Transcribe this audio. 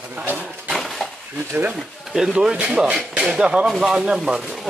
Suyunu sever mi? Ben doydum da evde hanımla annem vardı.